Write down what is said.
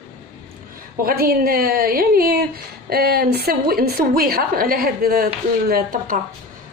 وغادي يعني نسويها على هاد الطبقة.